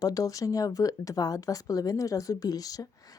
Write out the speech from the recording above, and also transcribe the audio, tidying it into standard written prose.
Подовження в 2-2,5 рази більше.